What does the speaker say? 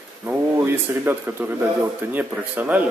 Ну, если ребята, которые, да, делают это не профессионально,